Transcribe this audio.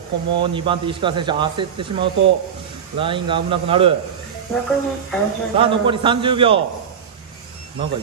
ここも2番手石川選手、焦ってしまうとラインが危なくなる。残り30秒。さあ残り30秒。なんか。